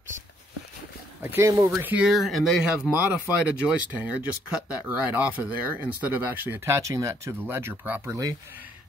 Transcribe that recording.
I came over here and they have modified a joist hanger, just cut that right off of there instead of actually attaching that to the ledger properly.